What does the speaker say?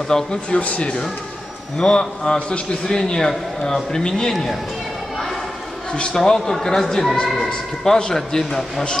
Толкнуть ее в серию. Но с точки зрения применения существовал только раздельный сброс экипажа отдельно от машин.